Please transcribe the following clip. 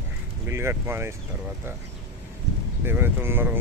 Bill కట్టమనేసిన తర్వాత ఎవరైతే ఉన్నారో.